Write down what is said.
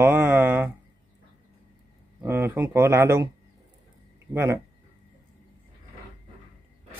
Không có lá lông các bạn ạ.